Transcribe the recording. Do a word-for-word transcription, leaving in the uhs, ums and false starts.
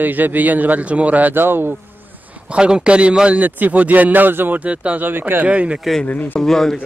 ايجابيا لهذا الجمهور هذا، وخليكم كلمة للتيفو ديالنا والجمهور الطنجاوي كامل. كاينه كاينه نيت. الله.